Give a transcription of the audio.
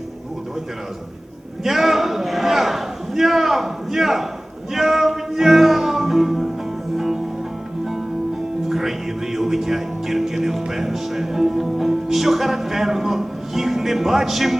Ну, давайте разом. Ням, ням, ням, ням, ням, ням. Вкраїною летять дірки не вперше. Що характерно, їх не бачимо.